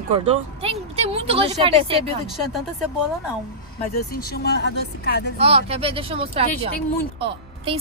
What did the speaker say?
Concordou? Tem muito gosto de carne seca. Eu não tinha percebido que tinha tanta cebola, não. Mas eu senti uma adocicada. Ó, quer ver? Deixa eu mostrar aqui, ó. Gente, tem muito. Ó, tem